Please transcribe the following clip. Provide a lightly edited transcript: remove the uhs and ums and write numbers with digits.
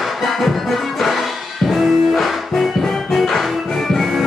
(no speech)